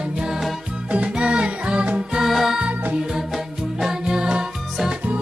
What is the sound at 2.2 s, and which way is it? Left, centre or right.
Music, centre.